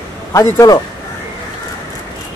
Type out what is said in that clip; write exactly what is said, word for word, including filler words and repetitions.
हाँ जी चलो।